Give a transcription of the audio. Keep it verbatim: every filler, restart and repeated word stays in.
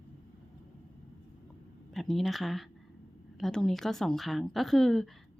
แบบนี้นะคะ แล้วตรงนี้ก็สองครั้งก็คือ